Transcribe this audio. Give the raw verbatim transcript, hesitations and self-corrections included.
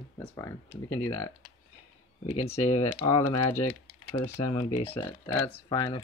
That's fine. We can do that. We can save it all the magic for the Sun Moon base set. That's fine.